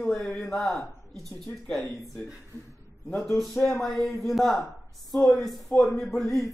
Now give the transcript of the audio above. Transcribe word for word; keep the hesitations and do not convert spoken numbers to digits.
Вина и чуть-чуть корицы. На душе моей вина, совесть в форме блица.